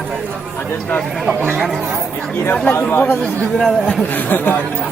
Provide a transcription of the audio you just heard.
என்கிற.